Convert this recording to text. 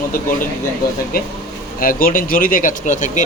মধ্যে golden design করা থাকবে, গোল্ডেন জরি দিয়ে কাজ করা থাকবে।